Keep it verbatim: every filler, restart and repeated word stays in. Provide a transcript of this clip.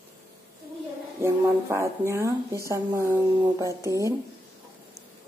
Yang manfaatnya bisa mengobati.